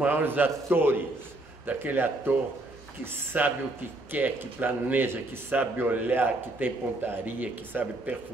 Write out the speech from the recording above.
Maiores atores, daquele ator que sabe o que quer, que planeja, que sabe olhar, que tem pontaria, que sabe perfumar.